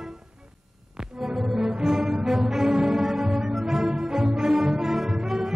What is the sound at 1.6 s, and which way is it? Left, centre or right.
Music, centre.